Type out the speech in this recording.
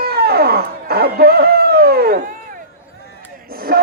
అబ్బో!